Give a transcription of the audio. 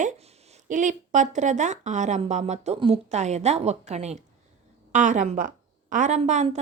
ಇಲ್ಲಿ ಪತ್ರದ ಆರಂಭ ಮತ್ತು ಮುಕ್ತಾಯದ ಒಕ್ಕಣೆ. ಆರಂಭ ಅಂತ.